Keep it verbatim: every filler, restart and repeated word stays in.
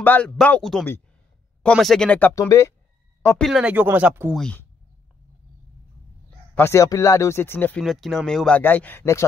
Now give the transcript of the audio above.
Bal, baw ou tombe. Kòmanse gen nèg kap tombe, anpil nan nèg yo kòmanse ap kouri. Paske anpil la de yo se ti nèf milimèt ki nan men yo bagay, nèg sa.